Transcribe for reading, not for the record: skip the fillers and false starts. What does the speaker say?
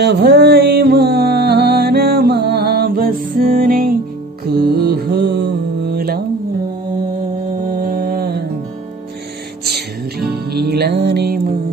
भई मनमा बस्ने को होला छुरी लाने।